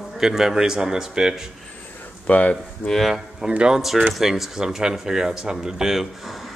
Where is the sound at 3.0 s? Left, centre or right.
Centre.